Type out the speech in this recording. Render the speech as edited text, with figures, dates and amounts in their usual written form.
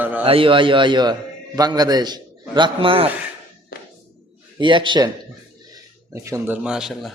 আইয়ো আইয়ো আইয়ো, বাংলাদেশ রাকমাত এই অ্যাকশন অনেক সুন্দর, মাশাআল্লাহ।